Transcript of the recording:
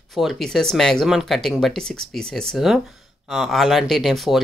4 pieces maximum, మన cutting బట్టి 6 pieces. అలాంటి నేను 4.